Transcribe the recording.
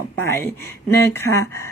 ไปนะคะ